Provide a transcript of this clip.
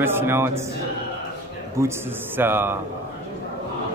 You know, it's Boots'